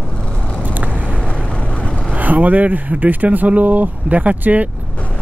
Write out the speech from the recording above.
আমাদের ডিস্টেন্স হলো দেখাচ্ছে।